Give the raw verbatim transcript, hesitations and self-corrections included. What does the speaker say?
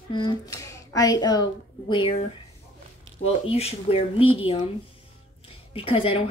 Hmm. I uh wear, well, you should wear medium because I don't.